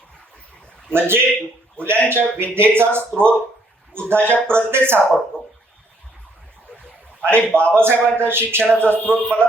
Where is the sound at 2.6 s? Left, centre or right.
Right.